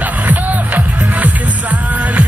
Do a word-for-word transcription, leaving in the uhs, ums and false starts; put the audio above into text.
Look inside.